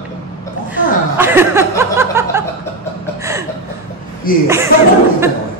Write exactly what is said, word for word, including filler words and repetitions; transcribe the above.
バカやな。いやいや、言うたよ。